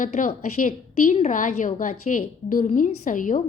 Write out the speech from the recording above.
एकत्र असे तीन राजयोगाचे दुर्मिळ संयोग.